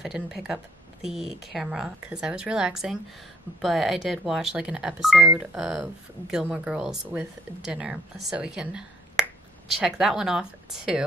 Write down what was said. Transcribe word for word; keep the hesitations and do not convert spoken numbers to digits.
I didn't pick up the camera because I was relaxing, but I did watch like an episode of Gilmore Girls with dinner, so we can check that one off too.